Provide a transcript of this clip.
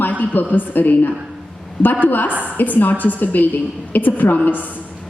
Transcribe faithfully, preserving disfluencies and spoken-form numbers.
Multi-purpose arena. But to us, it's not just a building, it's a promise.